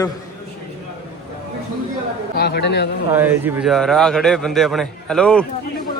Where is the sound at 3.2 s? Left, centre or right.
Centre.